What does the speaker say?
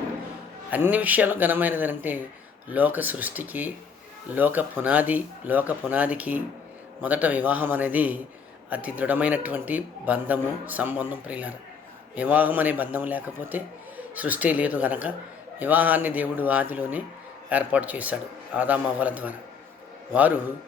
అన్ని విషయాలు ఘనమైనది అంటే లోక సృష్టికి, లోక పునాదికి మొదట వివాహం అనేది అతి దృఢమైనటువంటి బంధము, సంబంధం ప్రియులారా. వివాహం అనే బంధం లేకపోతే సృష్టి లేదు కనుక వివాహాన్ని దేవుడు ఆదిలోనే ఏర్పాటు చేశాడు ఆదాము అవ్వల ద్వారా. వారు.